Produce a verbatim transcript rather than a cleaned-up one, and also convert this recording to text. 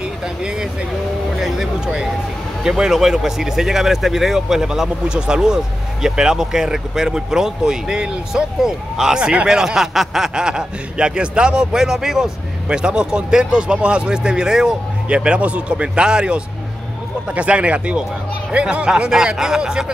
Y también este, yo le ayudé mucho a ella. Sí. Qué bueno, bueno, pues si se llega a ver este video, pues le mandamos muchos saludos y esperamos que se recupere muy pronto. Y del Soco. Así, pero. Y aquí estamos, bueno amigos, pues estamos contentos, vamos a subir este video y esperamos sus comentarios. No importa que sean negativos. Eh, no, los negativos siempre.